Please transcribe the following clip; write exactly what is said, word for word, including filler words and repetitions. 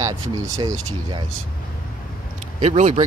For me to say this to you guys. It really breaks.